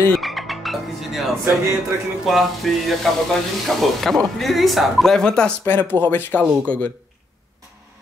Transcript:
Que genial. Se alguém entra aqui no quarto e acaba com a gente, acabou. Acabou. Ninguém nem sabe. Levanta as pernas pro Robert ficar louco agora.